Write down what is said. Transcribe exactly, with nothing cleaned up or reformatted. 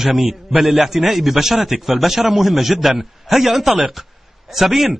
جمي، بل الاعتناء ببشرتك، فالبشرة مهمة جدا. هيا انطلق. سابين.